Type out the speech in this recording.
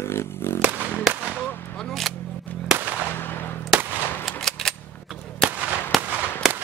Satu, penuh.